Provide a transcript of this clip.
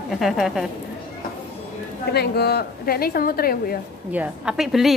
Kena nggo dekne iso muter ya, Bu ya? Ya, apik beli.